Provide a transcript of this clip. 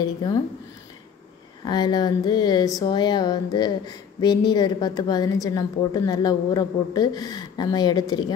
இருக்கும். அதில் வந்து சோயா வந்து வெந்நீர் ஒரு 10-15 எண்ணம் போட்டு நல்லா ஊற போட்டு நம்ம எடுத்திருக்கோம்.